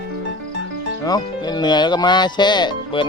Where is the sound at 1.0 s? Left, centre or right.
Centre.